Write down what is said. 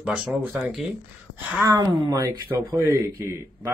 Бар шумо гуфтанд, ки ҳамаи китобҳое ки.